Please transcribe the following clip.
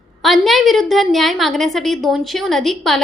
अन्याय विरुद्ध न्याय मागण्यासाठी 200हून अधिक पालक.